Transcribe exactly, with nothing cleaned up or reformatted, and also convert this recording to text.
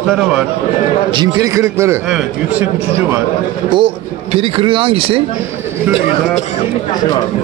Var. Cimperi kırıkları. Evet, yüksek uçucu var. O peri kırığı hangisi? Şuyla şu abi.